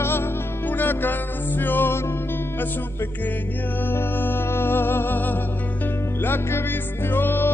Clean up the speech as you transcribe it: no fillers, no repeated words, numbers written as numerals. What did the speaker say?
Una canción a su pequeña, la que vistió.